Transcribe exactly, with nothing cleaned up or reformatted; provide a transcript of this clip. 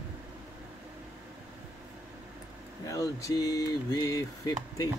L G V fifteen.